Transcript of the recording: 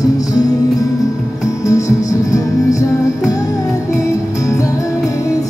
星星，你是时空下的约定，再一次。